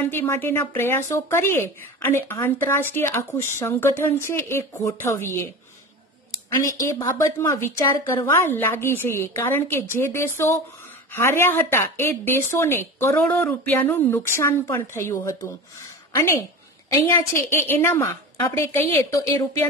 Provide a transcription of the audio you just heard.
શાંતિ માટેના પ્રયાસો કરીએ અને આંતરરાષ્ટ્રીય આખું સંગઠન છે એ ગોઠવીએ અને એ બાબતમાં વિચાર કરવા લાગી જઈએ, કારણ કે જે દેશો હાર્યા હતા એ દેશોને કરોડો રૂપિયાનું નુકસાન પણ થયું હતું. અને અહીંયા છે એ એનામાં આપણે કહીએ તો એ રૂપિયા.